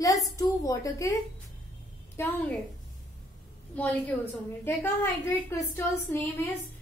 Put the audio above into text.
Plus 2 water के क्या होंगे, मॉलिक्यूल्स होंगे। Decahydrate crystals name is